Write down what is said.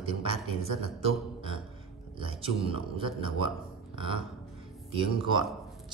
Tiếng bass lên rất là tốt. Đó. Giải chung nó cũng rất là gọn. Đó. Tiếng gọn.